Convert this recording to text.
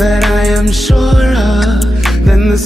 That I am sure of, then the